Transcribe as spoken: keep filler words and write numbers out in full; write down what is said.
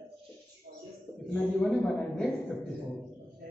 कितना गिवन है? One hundred fifty four.